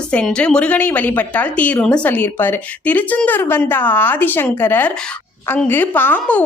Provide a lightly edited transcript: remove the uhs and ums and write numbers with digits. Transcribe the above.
சென்று முருகனை வழிபட்டால் தீரும்னு சொல்லியிருப்பாரு. திருச்செந்தூர் வந்த ஆதிசங்கரர் அங்கு பாம்பு